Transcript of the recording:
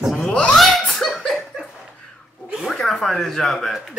What? Where can I find this job at?